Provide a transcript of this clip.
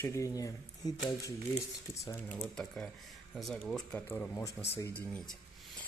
Расширение. И также есть специально вот такая заглушка, которую можно соединить.